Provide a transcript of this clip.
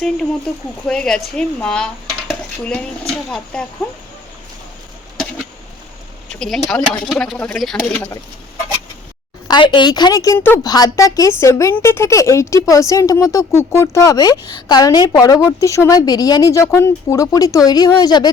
মতো কুক হয়ে গেছে, মা তুলে নিচ্ছে ভাতটা এখন। আর এইখানে কিন্তু ভাতটাকে 70 থেকে 80% মতো কুক করতে হবে, কারণ এর পরবর্তী সময় বিরিয়ানি যখন পুরোপুরি তৈরি হয়ে যাবে।